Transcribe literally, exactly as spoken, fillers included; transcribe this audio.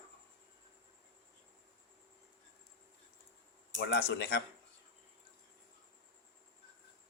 งวดล่าสุดนะครับ